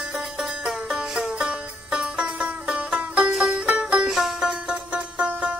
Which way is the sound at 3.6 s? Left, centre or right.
Centre.